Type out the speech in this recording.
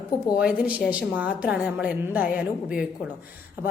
പോയതിന് ശേഷം മാത്രമാണ് നമ്മൾ എന്തായാലും ഉപയോഗിക്കുള്ളൂ. അപ്പോൾ.